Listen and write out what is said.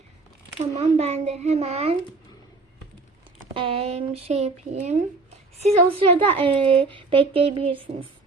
Tamam, ben de hemen şey yapayım. Siz o sırada bekleyebilirsiniz.